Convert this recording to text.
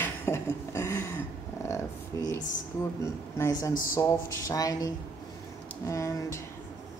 Feels good, nice and soft, shiny, and.